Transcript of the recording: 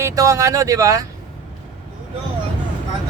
Dito ang ano, di ba? Dulo, ano,